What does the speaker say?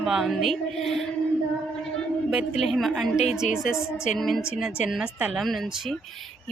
బాగుంది. బెత్లెహేమ్ అంటే జీసస్ జన్మించిన జన్మస్థలం నుంచి.